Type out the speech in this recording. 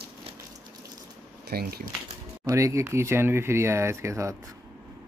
Thank you. और एक ये की चैन भी फ्री आया है इसके साथ।